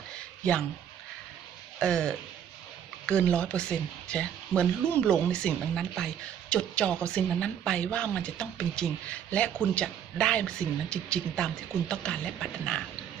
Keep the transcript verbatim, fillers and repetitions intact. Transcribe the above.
อย่าง เอ่อ เกินร้อยเปอร์เซ็นต์ใช่เหมือนลุ่มหลงในสิ่งนั้นๆไป จดจ่อกับสิ่งนั้นๆไปว่ามันจะต้องเป็นจริง และคุณจะได้สิ่งนั้นจริง ๆ ตามที่คุณต้องการและปรารถนา